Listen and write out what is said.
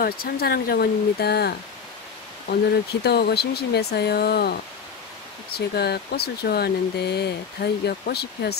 참사랑 정원입니다. 오늘은 비도 오고 심심해서요. 제가 꽃을 좋아하는데 다육이가 꽃이 피어서.